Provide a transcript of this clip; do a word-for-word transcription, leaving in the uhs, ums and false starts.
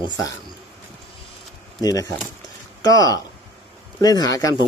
สาม นี่นะครับ ก็ เล่นหากันผม